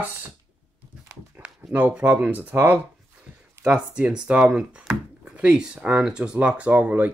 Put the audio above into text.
No problems at all. That's the installment complete, and it just locks over like